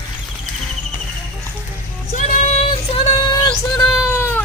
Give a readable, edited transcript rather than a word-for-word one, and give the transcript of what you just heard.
Sunog! Sunog! Sunog!